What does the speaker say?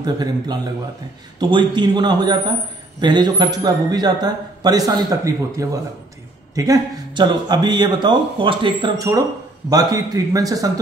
पे फिर इम्प्लांट लगवाते हैं, तो वही 3 गुना हो जाता है। पहले जो खर्च हुआ है वो भी जाता है, परेशानी तकलीफ होती है वो अलग होती है। ठीक है, चलो अभी ये बताओ, कॉस्ट एक तरफ छोड़ो, बाकी ट्रीटमेंट से संतुष्ट।